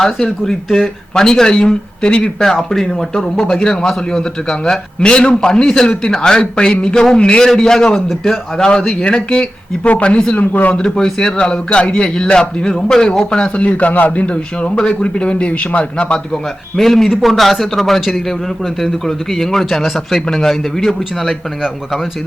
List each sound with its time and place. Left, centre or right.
0.0 s a man's voice: centre
2.6 s a man's voice: centre
7.9 s a man's voice: centre; by 10.3 s left
10.3 s speech: left
10.8 s a man's voice: centre
11.5 s a man's voice: left
13.6 s a man's voice: left
16.7 s a man's voice: centre